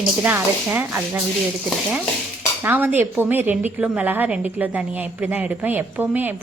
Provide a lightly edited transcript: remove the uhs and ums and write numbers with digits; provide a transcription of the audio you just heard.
இன்றைக்கி தான் அரைச்சேன், அதுதான் வீடியோ எடுத்திருக்கேன். நான் வந்து எப்போவுமே 2 கிலோ மிளகா 2 கிலோ தனியா இப்படி தான் எடுப்பேன். எப்போவுமே.